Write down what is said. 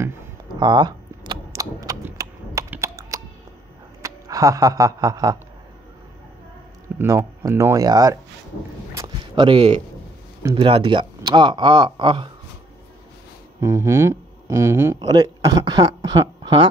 हाँ हा हा हा हा हा, नो नो यार, अरे गिरा दिया। आ आ आ अरे हाँ हाँ हाँ।